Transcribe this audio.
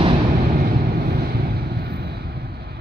(no speech)